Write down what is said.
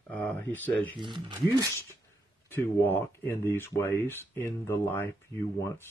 He says, you used to walk in these ways in the life you once